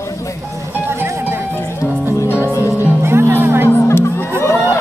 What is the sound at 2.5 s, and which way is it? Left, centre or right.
Music, left.